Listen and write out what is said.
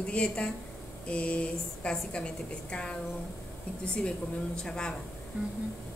Dieta es básicamente pescado, inclusive come mucha baba.